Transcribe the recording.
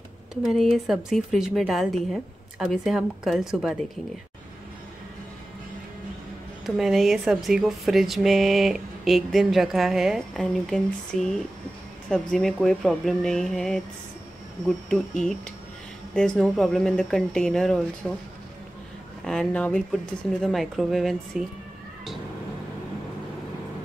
तो मैंने ये सब्ज़ी फ्रिज में डाल दी है, अब इसे हम कल सुबह देखेंगे। तो मैंने ये सब्ज़ी को फ्रिज में एक दिन रखा है and you can see सब्ज़ी में कोई प्रॉब्लम नहीं है। It's good to eat, there is no problem in the container also. And now we'll put this into the microwave and see.